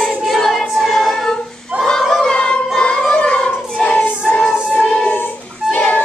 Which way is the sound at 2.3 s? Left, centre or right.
Centre.